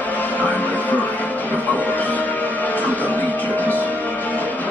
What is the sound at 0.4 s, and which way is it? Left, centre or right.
Music, left.